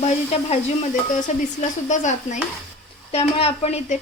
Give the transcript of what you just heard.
पावभाजीच्या भाजीमध्ये तो असा दिसलासुद्धा जात नाही, त्यामुळे आपण इथे.